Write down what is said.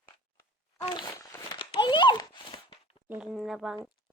Ay. Elim. Eline.